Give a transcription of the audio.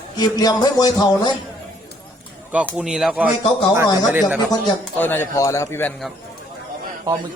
กีบเหลี่ยมให้มวยเข่านะ ก็คู่นี้แล้วก็ ไม่เก๋าๆหน่อยครับ น่าจะไม่เล่นแล้วครับ อยากมีคนอยาก ก็น่าจะพอแล้วครับพี่แว่นครับพอเมื่อ